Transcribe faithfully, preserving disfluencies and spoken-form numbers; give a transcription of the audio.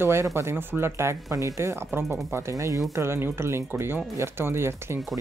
இந்த ஒயரை பார்த்தீங்கன்னா ஃபுல்லாக டேக் பண்ணிவிட்டு அப்புறம் பார்த்தீங்கன்னா நியூட்ரலை நியூட்ரல் லிங்க் கூடயும் எர்த்தை வந்து எர்த் லிங்க் கூடயும்.